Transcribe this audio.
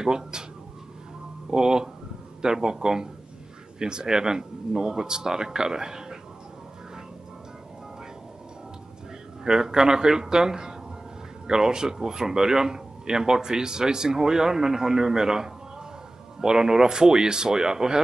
Gott. Och där bakom finns även något starkare. Hökarna-skylten. Garaget var från början enbart för isracinghojar, men har numera bara några få ishojar. Och här